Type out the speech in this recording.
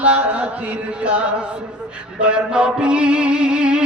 আল্লাহর কাছে দয়ার নবী।